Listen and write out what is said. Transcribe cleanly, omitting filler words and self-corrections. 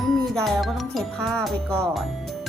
ไม่มีไดร์เราก็ต้องใช้ผ้าไปก่อน